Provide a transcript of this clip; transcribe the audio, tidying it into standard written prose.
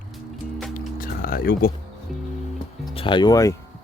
자, 요거. 자, 요 아이.